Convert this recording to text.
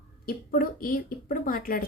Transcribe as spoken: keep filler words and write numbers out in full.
ఇప్పుడు ఈ ఇప్పుడు మాట్లాడు.